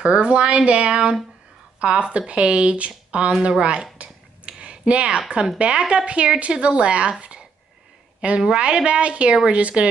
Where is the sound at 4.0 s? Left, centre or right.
Right.